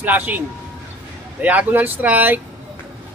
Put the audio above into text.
Flashing. Diagonal strike.